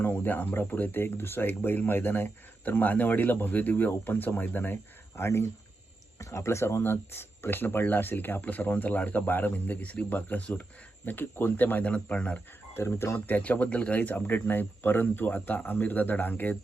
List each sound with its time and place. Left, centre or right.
0.0 s speech: left
12.7 s speech: left